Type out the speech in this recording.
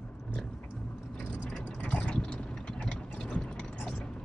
(no speech)